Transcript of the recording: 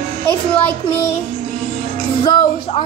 If you like me, those are.